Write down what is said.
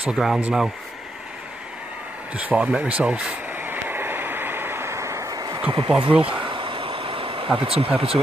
Grounds now. Just thought I'd make myself a cup of Bovril. Added some pepper to